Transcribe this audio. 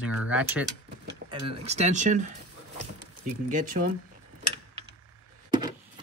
Using a ratchet and an extension, you can get to them.